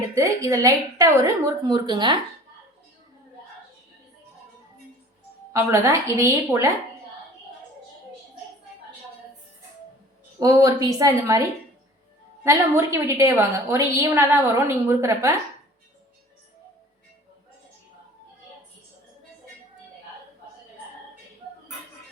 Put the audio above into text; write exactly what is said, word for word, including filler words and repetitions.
எடுத்து இதை லைட்டாக ஒரு முறுக்கு முறுக்குங்க. அவ்வளோதான். இதே போல் ஒவ்வொரு பீஸாக இந்த மாதிரி நல்லா முறுக்கி விட்டுட்டே வாங்க. ஒரே ஈவனாக தான் வரும் நீங்கள் முறுக்கிறப்ப.